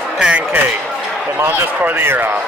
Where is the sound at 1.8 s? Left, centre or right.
Right.